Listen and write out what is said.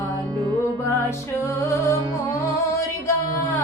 ভালোবাসো মোর গান।